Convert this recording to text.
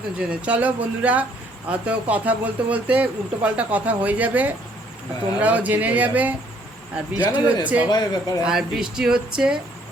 চলো বন্ধুরা, অত কথা বলতে বলতে উল্টোপাল্টা কথা হয়ে যাবে, তোমরাও জেনে যাবে। আর বৃষ্টি হচ্ছে, আর বৃষ্টি হচ্ছে।